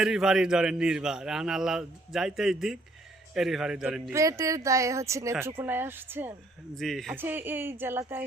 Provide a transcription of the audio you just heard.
এরই ফারি ধরেন নির্ভর, এখন আল্লাহ যাইতেই দিক, এরই ফারি ধরেন নির্ভর। পেটের দায়ে হচ্ছে নেত্রকোনায় আসছেন? জি। আচ্ছা, এই জেলাতে।